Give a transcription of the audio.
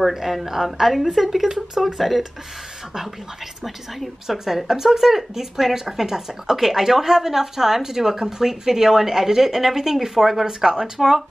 And adding this in because I'm so excited. I hope you love it as much as I do. I'm so excited. I'm so excited. These planners are fantastic. Okay, I don't have enough time to do a complete video and edit it and everything before I go to Scotland tomorrow.